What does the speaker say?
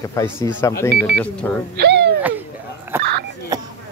If I see something that just turns.